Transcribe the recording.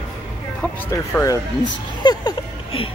Pupster friends.